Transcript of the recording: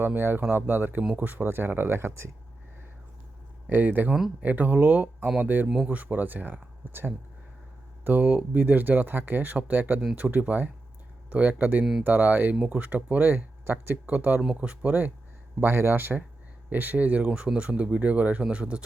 আমি এখন আপনাদেরকে মুখোশ পরা চেহারাটা দেখাচ্ছি। এই দেখুন, এটা হলো আমাদের মুখোশ পরা চেহারা, বুঝছেন? তো বিদেশ যারা থাকে সপ্তাহে একটা দিন ছুটি পায়, তো একটা দিন তারা এই মুখোশটা পরে, চাকচিক্যতার মুখোশ পরে বাইরে আসে, এসে যেরকম সুন্দর সুন্দর ভিডিও করে, সুন্দর সুন্দর।